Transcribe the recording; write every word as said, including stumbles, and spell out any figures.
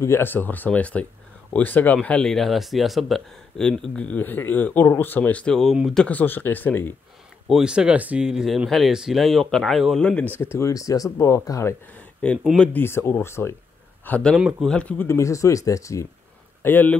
Asad hor samaystay oo isagaa, maxaa la yidhahdaa, siyaasadda urur u samaystay oo muddo kasoo shaqaysanayay, oo isagaa, maxaa la yidhahdaa, Siilaanyo qancay oo London iska tegay oo yidhi siyaasad baa ka hadhay, ummaddiisa urursaday. Haddana markuu halkii ugu dambeysay soo istaajiyey ayaa.